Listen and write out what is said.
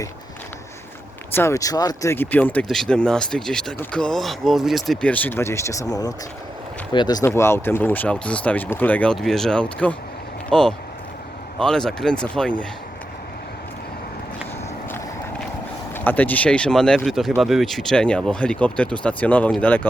Cały czwartek i piątek do 17 gdzieś tak około, bo o 21:20 samolot. Pojadę znowu autem, bo muszę auto zostawić, bo kolega odbierze autko. O, ale zakręca fajnie. A te dzisiejsze manewry to chyba były ćwiczenia, bo helikopter tu stacjonował niedaleko.